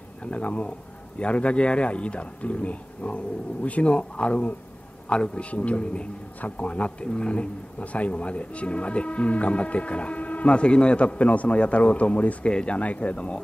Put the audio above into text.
なんだかもうやるだけやりゃいいだろうっていうね、牛の歩く心境にね、昨今はなってるからね、まあ、最後まで死ぬまで頑張ってるから。まあ関の矢田っぺのその弥太郎と森助じゃないけれども。